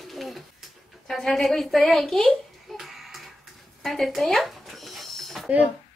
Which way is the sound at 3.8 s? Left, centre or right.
Centre.